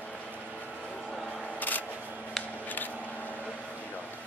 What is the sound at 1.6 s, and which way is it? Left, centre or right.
Camera, left.